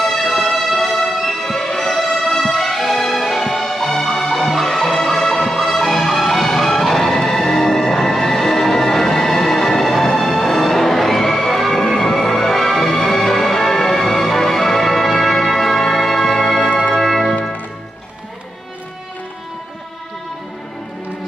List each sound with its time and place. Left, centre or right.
0.0 s music: centre